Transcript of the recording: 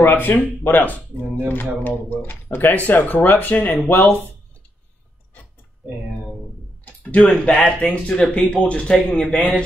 Corruption. What else? And then them having all the wealth. Okay, so corruption and wealth. And doing bad things to their people, just taking advantage.